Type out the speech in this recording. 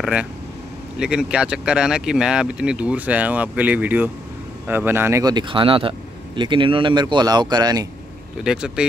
रहे हैं। लेकिन क्या चक्कर है ना कि मैं अब इतनी दूर से आया हूँ आपके लिए वीडियो बनाने को दिखाना था, लेकिन इन्होंने मेरे को अलाउ करा नहीं। तो देख सकते हैं।